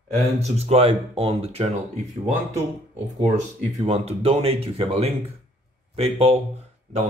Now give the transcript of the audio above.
And subscribe on the channel if you want to. Of course, if you want to donate, you have a link, PayPal, down.